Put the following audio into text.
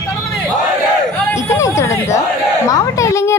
இதனைத் தொடர்ந்து மாவட்ட இளைஞர்.